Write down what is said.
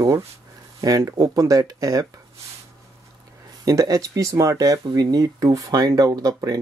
And open that app. In the HP Smart app, we need to find out the print.